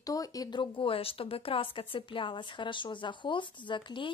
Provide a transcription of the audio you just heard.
То и другое, чтобы краска цеплялась хорошо за холст, за клей.